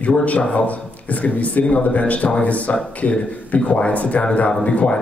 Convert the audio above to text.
Your child is going to be sitting on the bench telling his kid, be quiet, sit down and down, be quiet.